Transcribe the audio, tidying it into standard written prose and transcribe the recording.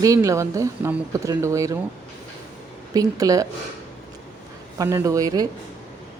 க்ரீனில் வந்து நான் 32 ஒயரும், பிங்க்கில் 12 ஒயரு.